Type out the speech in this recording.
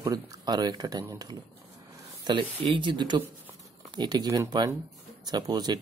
করে আরও একটা ট্যানজেন্ট হলো। তাহলে এই যে দুটো, এটা given point, suppose.